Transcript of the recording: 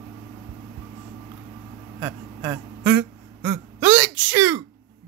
Achoo!